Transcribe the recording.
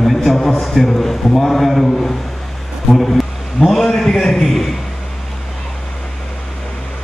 మంచి అవకాశం ఇచ్చారు కుమార్ గారు. మూలారెడ్డి గారికి.